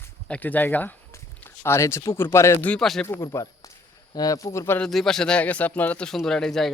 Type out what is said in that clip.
একটি জায়গা। আর হচ্ছে পুকুর পাড়ের দুই পাশে পুকুর পাড়, পুকুর পাড়ের দুই পাশে দেখা গেছে আপনার এত সুন্দর একটা জায়গা।